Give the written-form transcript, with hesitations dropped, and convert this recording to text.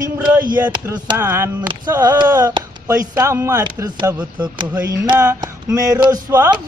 तिम्रो यत्रो शान छ, पैसा मात्र सब थोक होइन, मेरो।